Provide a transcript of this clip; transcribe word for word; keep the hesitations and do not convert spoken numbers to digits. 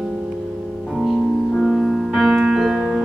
(no speech)